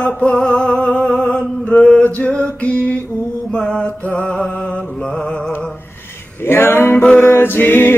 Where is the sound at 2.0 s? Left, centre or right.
Left.